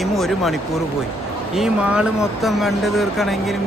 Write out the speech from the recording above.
1 മണിക്കൂർ പോയി. ഈ മാള് മൊത്തം കണ്ടു തീർക്കണമെങ്കിൽ.